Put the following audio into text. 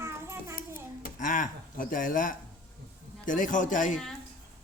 แค่นั้นเอง เข้าใจแล้ว จะได้เข้าใจ นะ